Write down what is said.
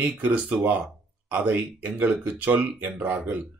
நீ கிறிஸ்துவா? அதை எங்களுக்கு சொல் என்றார்கள்.